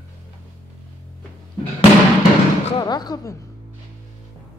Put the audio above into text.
Caraca, velho.